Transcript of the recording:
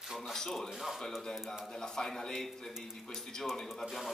Tornasole, no? Quello della Final Eight di questi giorni, dove abbiamo